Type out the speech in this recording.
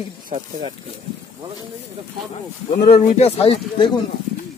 7 থেকে 8 কিলো। বন্ধুরা, রুইটা সাইজ দেখুন।